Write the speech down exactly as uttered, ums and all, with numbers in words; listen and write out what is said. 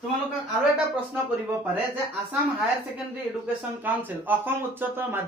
তোমালোকক আৰু এটা প্ৰশ্ন কৰিব পাৰে যে Assam Higher Secondary Education Council, Assam উচ্চতৰ।